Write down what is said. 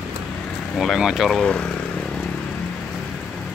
Mulai ngocor lur.